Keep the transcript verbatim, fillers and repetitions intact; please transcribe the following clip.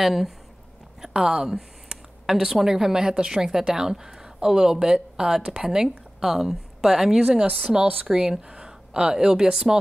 And um, I'm just wondering if I might have to shrink that down a little bit, uh, depending. Um, but I'm using a small screen. Uh, it'll be a small